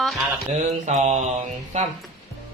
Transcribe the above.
หนึ่งสองสาม